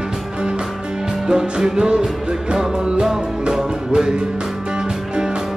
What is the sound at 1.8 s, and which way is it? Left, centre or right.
Music, right.